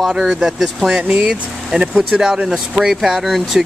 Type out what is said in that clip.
Water that this plant needs, and it puts it out in a spray pattern to